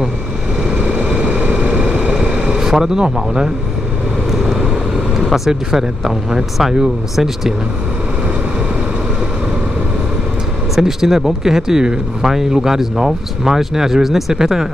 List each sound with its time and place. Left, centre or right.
0.7 s vehicle: right
1.2 s vehicle: right
2.5 s vehicle: centre
4.3 s vehicle: centre
5.5 s speech: centre
10.8 s speech: centre